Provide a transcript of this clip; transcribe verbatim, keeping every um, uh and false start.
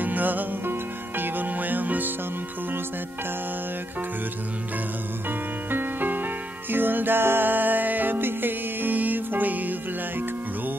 Up, even when the sun pulls that dark curtain down. You and I behave wave like.